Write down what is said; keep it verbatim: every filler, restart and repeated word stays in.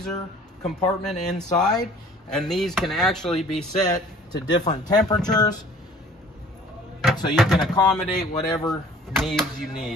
Compartment inside, and these can actually be set to different temperatures so you can accommodate whatever needs you need.